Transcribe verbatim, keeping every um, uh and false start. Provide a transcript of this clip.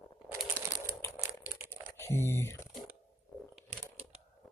He.